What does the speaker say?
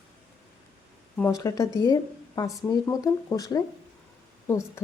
মশলাটা দিয়ে 5 মিনিট মতন কষলে পোস্ত।